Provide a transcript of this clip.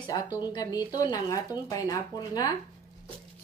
Atong gamiton ang atong pineapple nga.